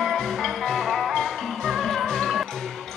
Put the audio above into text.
(no speech)